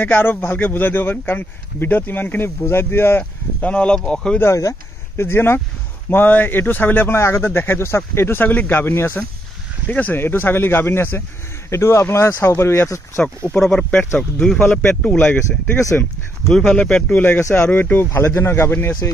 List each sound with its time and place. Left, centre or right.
0.0 s a man's voice: left
3.6 s speech: centre
4.4 s speech: left
9.8 s a man's voice: left
10.2 s speech: left
11.7 s speech: left
13.6 s speech: centre
13.9 s a man's voice: left
15.3 s a man's voice: left
16.4 s speech: centre
17.4 s speech: left
17.6 s a man's voice: left
18.1 s speech: left